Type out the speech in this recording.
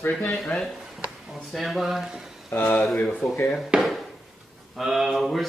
Spray paint, right? On standby. Do we have a full can? Where's